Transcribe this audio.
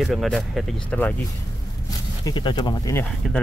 Udah nggak ada head adjuster lagi. Oke, kita coba matiin ya. Kita